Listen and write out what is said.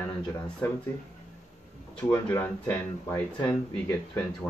970. 210 by 10, we get 21.